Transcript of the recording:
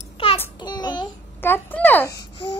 କାଟିଲେ। କାଟିଲା।